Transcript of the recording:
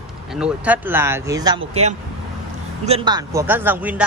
Nội thất là ghế da màu kem. Nguyên bản của các dòng Hyundai.